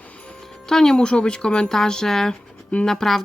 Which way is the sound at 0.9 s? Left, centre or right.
Left.